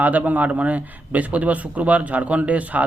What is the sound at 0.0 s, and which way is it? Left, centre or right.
Speech, right.